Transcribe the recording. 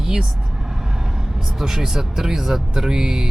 Їзд 163 за 3.